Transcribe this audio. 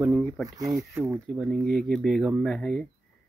बनेंगी पट्टियाँ, इससे ऊंची बनेंगी। एक ये बेगम में है ये।